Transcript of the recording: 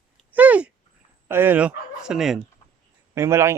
Hey! Ayun oh. Saan na yun? May malaking